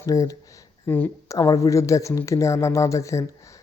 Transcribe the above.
আপনার আমার ভিডিও দেখেন কি না না না দেখেন।